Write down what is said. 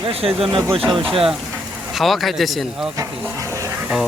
সেই জন্য বসে বসে হাওয়া খাইতেছেন। হাওয়া খাইতেছি। ও।